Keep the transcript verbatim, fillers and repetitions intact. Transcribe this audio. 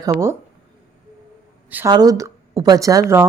দেখাবো শারদ উপাচার রং।